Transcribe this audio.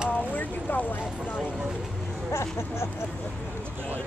Oh, where'd you go last night?